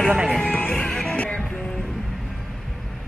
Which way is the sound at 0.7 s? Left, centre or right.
Centre.